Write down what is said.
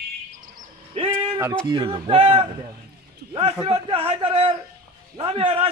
বীর আর কি হলো? মুক্তিযোদ্ধা নাসিরউদ্দিন হায়দারের নামে।